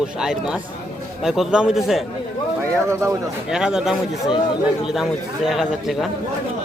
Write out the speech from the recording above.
আইর মাছ। ভাই, কত দাম হইতেছে? 1000 দাম হইতেছে। এই মাছগুলির দাম হইতেছে 1000 টাকা।